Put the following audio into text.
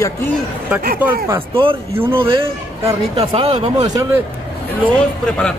Y aquí, taquito al pastor y uno de carnita asada. Vamos a hacerle los preparativos.